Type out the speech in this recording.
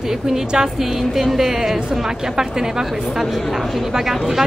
Quindi già si intende insomma chi apparteneva a questa villa, quindi Bagatti.